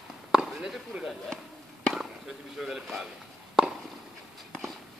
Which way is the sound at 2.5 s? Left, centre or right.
Centre.